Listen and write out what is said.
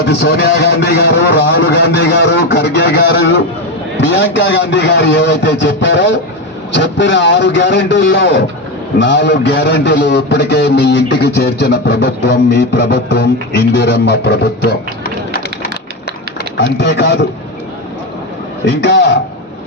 సోనియా గాంధీ గారు, రాహుల్ గాంధీ గారు, ఖర్గే గారు, ప్రియాంక గాంధీ గారు ఏవైతే చెప్పారో, చెప్పిన 6 గ్యారంటీల్లో 4 గ్యారంటీలు ఇప్పటికే మీ ఇంటికి చేర్చిన ప్రభుత్వం మీ ప్రభుత్వం, ఇందిరమ్మ ప్రభుత్వం. అంతేకాదు, ఇంకా